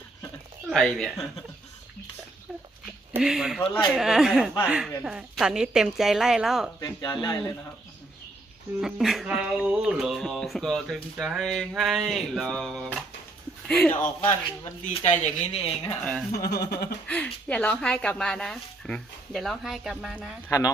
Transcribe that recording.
อะไรเนี่ย เหมือนเขาไล่ออกบ้านเลย ตอนนี้เต็มใจไล่แล้ว เต็มใจไล่เลยนะครับ ถึงเขาหลอกก็ถึงใจให้หลอก จะออกบ้านมันดีใจอย่างนี้นี่เองฮะ อย่าร้องไห้กลับมานะ อย่าร้องไห้กลับมานะ ถ้าน้อง